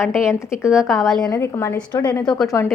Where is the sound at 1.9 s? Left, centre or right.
Left.